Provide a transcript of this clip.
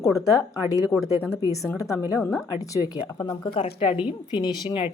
അടിയിൽ കൊടുത്തേക്കുന്ന പീസും കൂടെ തമ്മിൽ ഒന്ന് അടിച്ചു വെക്കുക. അപ്പോൾ നമുക്ക് കറക്റ്റ് അടിയും ഫിനിഷിംഗ് ആയിട്ട്.